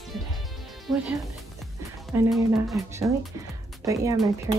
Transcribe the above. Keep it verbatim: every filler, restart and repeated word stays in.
Yesterday. What happened? I know you're not actually, but yeah, my period.